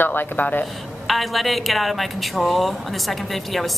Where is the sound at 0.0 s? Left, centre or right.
Left.